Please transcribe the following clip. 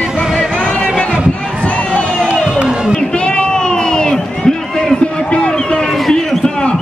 Regálenme el aplauso. El toro. La tercera carta empieza.